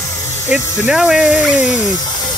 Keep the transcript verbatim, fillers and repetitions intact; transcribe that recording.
It's snowing!